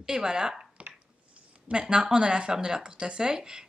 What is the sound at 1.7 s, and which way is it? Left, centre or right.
Speech, right.